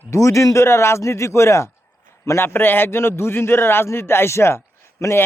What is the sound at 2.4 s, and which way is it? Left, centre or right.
A man's voice, left.